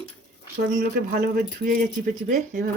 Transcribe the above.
সোয়াবিনগুলোকে ভালোভাবে ধুয়ে চিপে চিপে এভাবে।